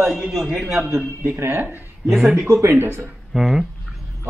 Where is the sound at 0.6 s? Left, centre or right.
Centre.